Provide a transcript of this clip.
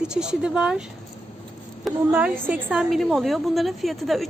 Çeşidi var. Bunlar 180 milim oluyor. Bunların fiyatı da